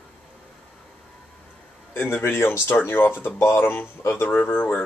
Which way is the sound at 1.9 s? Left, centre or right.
Left.